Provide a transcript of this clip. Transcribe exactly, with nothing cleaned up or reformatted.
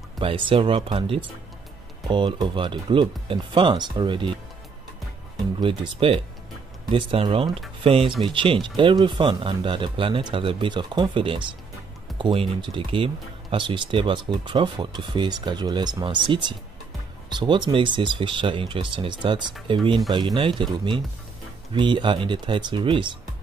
By several pundits all over the globe and fans already in great despair. This time round, things may change. Every fan under the planet has a bit of confidence going into the game as we step at Old Trafford to face Guardiola's Man City. So what makes this fixture interesting is that a win by United will mean we are in the title race.